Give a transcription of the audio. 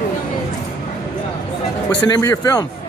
What's the name of your film?